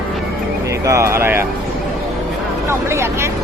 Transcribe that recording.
นี่ก็อะไรอ่ะ ขนมเหรียญไง